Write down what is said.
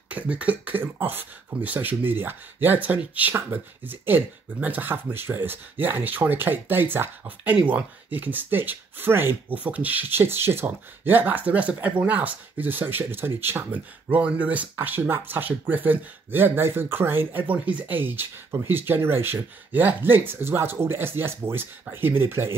Cut him off from your social media. Yeah, Tony Chapman is in with mental health administrators. Yeah, and he's trying to take data of anyone he can stitch, frame, or fucking shit on. Yeah, that's the rest of everyone else who's associated with Tony Chapman. Ryan Lewis, Ashley Mapp, Tasha Griffin, yeah, Nathan Crane, everyone his age from his generation. Yeah, linked as well to all the SDS boys that he manipulated.